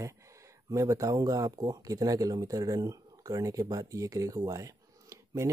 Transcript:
मैं बताऊंगा आपको कितना किलोमीटर रन करने के बाद ये क्रैक हुआ है। मैंने।